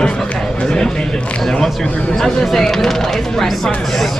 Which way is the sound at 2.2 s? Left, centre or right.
Centre.